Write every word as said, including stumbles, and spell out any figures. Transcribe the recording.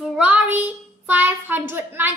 Ferrari five hundred.